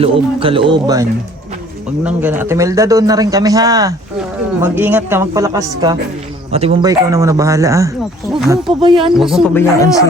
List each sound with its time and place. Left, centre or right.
0.0 s a man's voice: centre
2.0 s a man's voice: centre
8.8 s a man's voice: centre
9.1 s speech: centre
9.7 s speech: centre